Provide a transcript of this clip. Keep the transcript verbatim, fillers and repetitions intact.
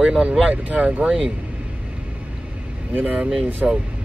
Waiting on the light to turn green. You know what I mean? So.